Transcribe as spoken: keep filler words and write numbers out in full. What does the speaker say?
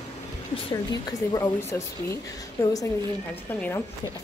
Serve you because they were always so sweet. We always like making friends with them, you know?